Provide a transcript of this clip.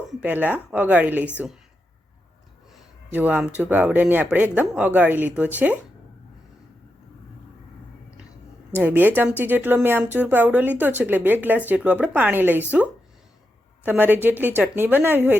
પહેલાં ઓગાળી લઈશું. જો, આમચૂર પાવડરને આપણે એકદમ ઓગાળી લીધો છે. 2 ચમચી જેટલો મેં આમચૂર પાવડર લીધો છે, એટલે 2 ગ્લાસ જેટલું આપણે પાણી લઈશું. તમારે જેટલી ચટણી બનાવવી હોય.